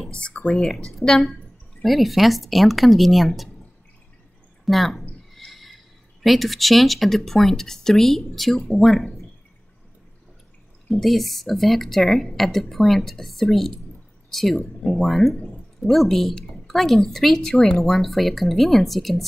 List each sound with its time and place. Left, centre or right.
0.1 s speech: left
0.5 s a woman's voice: centre
4.6 s a woman's voice: centre
5.3 s a sound: centre
6.2 s a woman's voice: centre
10.9 s a woman's voice: centre